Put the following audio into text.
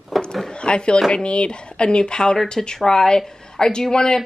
I feel like I need a new powder to try. I do want to